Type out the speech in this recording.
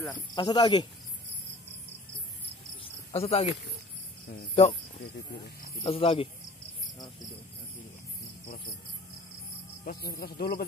Asa tagi? Asa tagi? Do. Asa tagi? Dulo ba?